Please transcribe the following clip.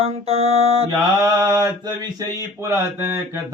सांगतात. याच विषयी पुरातन कथा.